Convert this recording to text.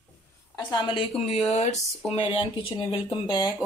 अस्सलाम वालेकुम viewers, Umair kitchen में welcome back.